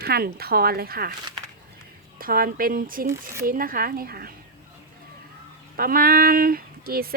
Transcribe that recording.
หั่นทอนเลยค่ะ ทอนเป็นชิ้นๆนะคะนี่ค่ะ ประมาณกี่เซ